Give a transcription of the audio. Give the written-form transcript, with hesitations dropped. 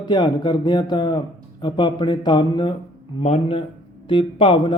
دھیان کردے ہاں تاں آپاں اپنے تن، من اتے بھاونا۔